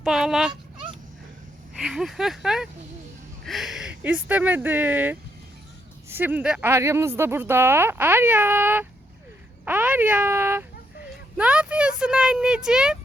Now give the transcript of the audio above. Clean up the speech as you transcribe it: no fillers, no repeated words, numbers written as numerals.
Bağla. İstemedi. Şimdi Arya'mız da burada. Arya. Arya. Ne yapıyorsun anneciğim?